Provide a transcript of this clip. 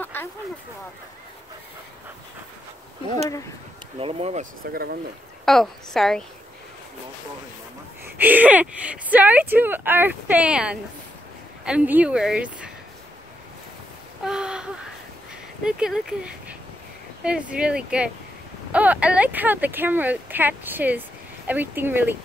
I want to vlog. No, no lo muevas, está grabando. Oh, sorry. No, sorry, mama. Sorry to our fans and viewers. Oh, look at. This is really good. Oh, I like how the camera catches everything really.